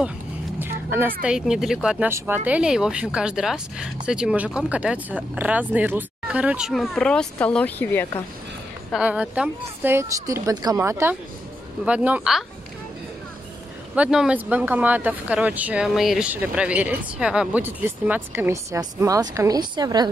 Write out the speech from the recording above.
Она стоит недалеко от нашего отеля, и, в общем, каждый раз с этим мужиком катаются разные русские. Короче, мы просто лохи века. Там стоят 4 банкомата. В одном... А? В одном из банкоматов, короче, мы решили проверить, будет ли сниматься комиссия. Снималась комиссия в